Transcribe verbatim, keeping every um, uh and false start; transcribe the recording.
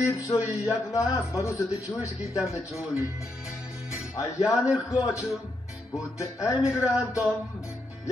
Ліпшої, як в нас. Маруся, ти чуєш, який темний чоловік? А я не хочу бути емігрантом.